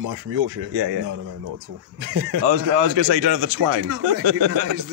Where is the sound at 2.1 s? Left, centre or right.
Right.